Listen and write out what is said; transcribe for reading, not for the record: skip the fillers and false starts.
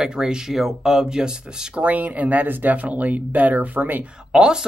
Ratio of just the screen, and that is definitely better for me. Also,